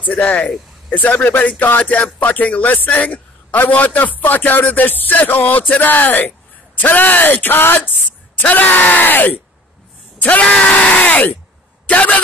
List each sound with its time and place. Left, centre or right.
0.1 s a man's voice: left
10.1 s yell: left
10.4 s speech: left